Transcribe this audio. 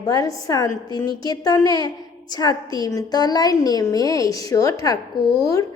এবার শান্তিনিকেতনে ছাতিমতলায় নেমে এসো ঠাকুর।